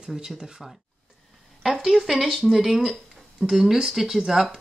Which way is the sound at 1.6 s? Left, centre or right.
Centre.